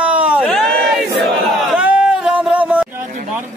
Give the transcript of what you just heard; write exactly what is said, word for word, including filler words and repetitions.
Jai Rama Rama.